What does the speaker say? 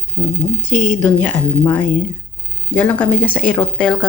Si Doña Alma, eh. Dyan lang kami dya sa Aerotel.